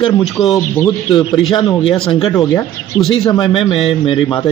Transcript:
मुझको बहुत परेशान हो गया, संकट हो गया। उसी समय में मैं मेरी माता।